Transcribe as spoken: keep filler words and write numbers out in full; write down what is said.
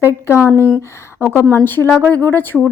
కానీ ఒక మనిషిలాగా కూడా చూడ.